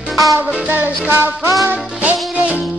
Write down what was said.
All the fellas call for Katie.